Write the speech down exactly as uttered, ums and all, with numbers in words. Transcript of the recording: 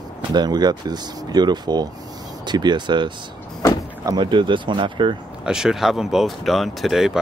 And then we got this beautiful T B S S. I'm gonna do this one after. I should have them both done today by